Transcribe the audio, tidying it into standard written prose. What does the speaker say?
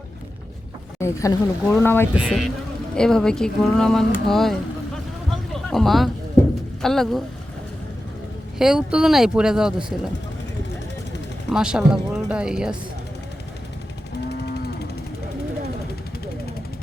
এখানে হলো গরু নামাইতেছে। এভাবে কি গরু নামান হয়? ও মা আল্লাহ গো, হে উত্তেজনাই পড়ে যাওয়া তো ছিল। মাশাল্লাহ, গরুটা ইয়াস।